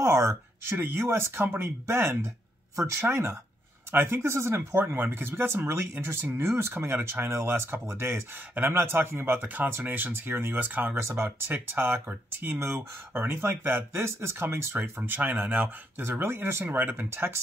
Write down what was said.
Should a U.S. company bend for China? I think this is an important one because we got some really interesting news coming out of China the last couple of days. And I'm not talking about the consternations here in the U.S. Congress about TikTok or Temu or anything like that. This is coming straight from China. Now, there's a really interesting write-up in Tech.